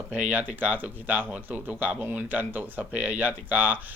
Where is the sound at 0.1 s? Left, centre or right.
Right.